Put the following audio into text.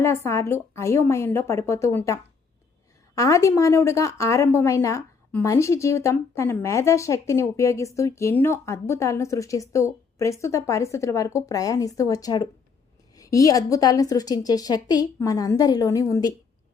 చాలాసార్లు అయోమయంలో పడిపోతూ ఉంటాం. ఆది మానవుడిగా ఆరంభమైన మనిషి జీవితం తన మేధాశక్తిని ఉపయోగిస్తూ ఎన్నో అద్భుతాలను సృష్టిస్తూ ప్రస్తుత పరిస్థితుల వరకు ప్రయాణిస్తూ వచ్చాడు. ఈ అద్భుతాలను సృష్టించే శక్తి మనందరిలోనే ఉంది.